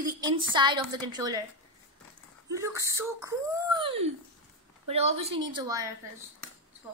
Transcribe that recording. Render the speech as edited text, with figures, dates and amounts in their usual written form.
The inside of the controller. You look so cool! But it obviously needs a wire because it's for.